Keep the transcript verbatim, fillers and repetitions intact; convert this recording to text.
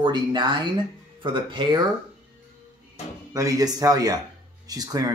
forty-nine for the pair. Let me just tell you, she's clearing.